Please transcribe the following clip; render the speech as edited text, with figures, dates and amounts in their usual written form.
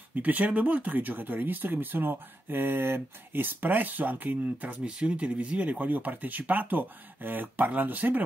Mi piacerebbe molto che i giocatori, visto che mi sono espresso anche in trasmissioni televisive alle quali ho partecipato, parlando sempre